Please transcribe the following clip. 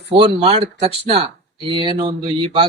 Phone ಮಾಡಿದ ತಕ್ಷಣ ಏನೊಂದು ಈ ಭಾಗ.